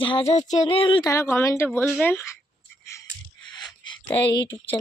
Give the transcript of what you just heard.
যারা যারা চেনেন তারা কমেন্টে বলবেন। তাই ইউটিউব চ্যানেল।